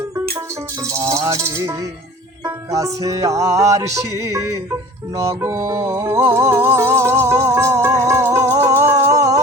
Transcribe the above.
বাড়ি কাছে আর সে নগর।